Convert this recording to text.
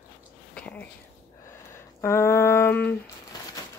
Okay.